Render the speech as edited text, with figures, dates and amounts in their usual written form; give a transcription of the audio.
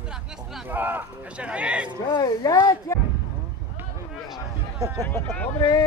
Jeď! Dobrý!